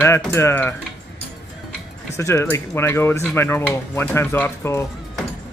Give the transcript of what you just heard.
That such a, like, when I go, this is my normal 1x optical.